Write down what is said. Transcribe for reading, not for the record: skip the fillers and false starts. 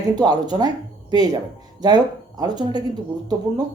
কিন্তু আলোচনায় পেয়ে যাবেন। যাই হোক, আলোচনাটা কিন্তু গুরুত্বপূর্ণ।